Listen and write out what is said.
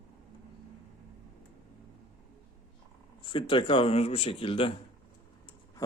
Filtre kahvemiz bu şekilde.